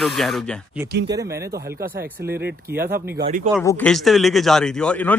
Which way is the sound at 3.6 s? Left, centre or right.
Centre.